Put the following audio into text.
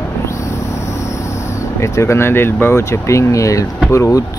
Este es el canal del Vago Chapín y el Puro Uts.